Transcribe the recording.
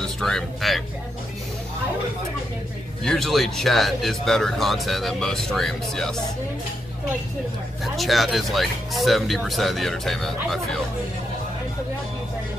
Stream. Hey. Usually chat is better content than most streams, yes. Chat is like 70% of the entertainment, I feel.